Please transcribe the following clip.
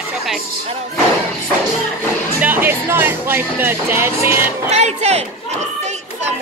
Okay. I don't No, it's not like the dead man one. Peyton, have a seat somewhere.